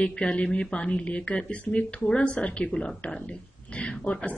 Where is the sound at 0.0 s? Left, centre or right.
Left.